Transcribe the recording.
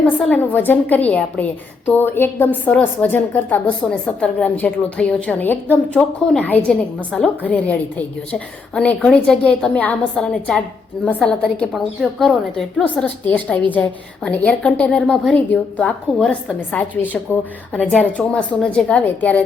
મસાલાનું વજન કરીએ આપણે તો એકદમ સરસ વજન કરતાં 217 ગ્રામ જેટલો થયો છે અને એકદમ ચોખ્ખો અને હાઇજેનિક મસાલો ઘરે રેડી થઈ ગયો છે. અને ઘણી જગ્યાએ તમે આ મસાલાને ચાટ મસાલા તરીકે પણ ઉપયોગ કરો ને તો એટલો સરસ ટેસ્ટ આવી જાય અને એર કન્ટેનરમાં ભરી દો તો આખું વરસ તમે સાચવી શકો. અને જ્યારે ચોમાસું નજીક આવે ત્યારે.